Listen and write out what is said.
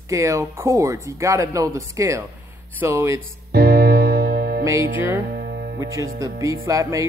Scale chords. You got to know the scale. So it's major, which is the B flat major.